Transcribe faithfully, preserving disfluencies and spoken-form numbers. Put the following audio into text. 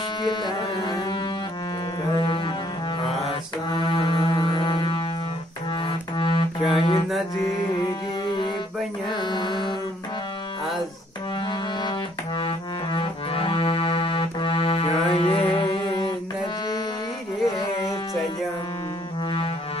मुश्किलन कर आसान। चाय नजरी बन्याम आज चाय नजरे चलम।